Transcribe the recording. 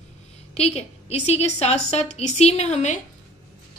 ठीक है। इसी के साथ साथ इसी में हमें